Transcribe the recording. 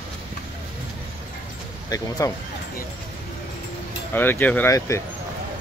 ¿Cómo estamos? Bien. A ver quién será este.